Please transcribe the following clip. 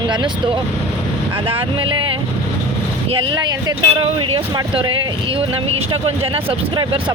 ಅನ್ನಿಸ್ತು. ಅದಾದಮೇಲೆ ಎಲ್ಲ ಎಂತೆಂಥವ್ರು ವೀಡಿಯೋಸ್ ಮಾಡ್ತವ್ರೆ. ಇವ್ರು ನಮಗೆ ಇಷ್ಟಕ್ಕೊಂದು ಜನ ಸಬ್ಸ್ಕ್ರೈಬರ್.